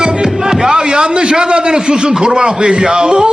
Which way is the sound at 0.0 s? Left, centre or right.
Right.